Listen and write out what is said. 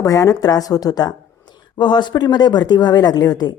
भयानक त्रास होत होता व हॉस्पिटलमध्ये भरती व्हावे लागले होते.